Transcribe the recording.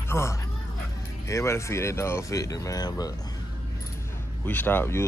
Come on. Everybody feed their dog Victor, man, but we stopped using.